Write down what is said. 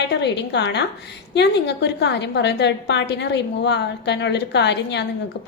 Reading കാണാം. ഞാൻ നിങ്ങൾക്കൊരു കാര്യം പറയും. തേർഡ് പാർട്ടിനെ റിമൂവ് ആക്കാനുള്ളൊരു കാര്യം ഞാൻ നിങ്ങൾക്ക്.